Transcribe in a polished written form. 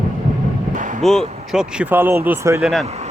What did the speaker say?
Bu çok şifalı olduğu söylenen.